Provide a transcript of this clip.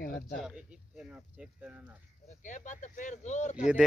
ये।